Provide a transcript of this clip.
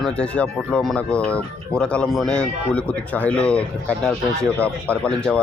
వచ్చేసి అప్పట్లో మనకు పూర్వకాలంలోనే కులీ కుతుబ్ షాహీలు కట్టినారు ఫ్రెండ్స్. ఈ యొక్క పరిపాలించే.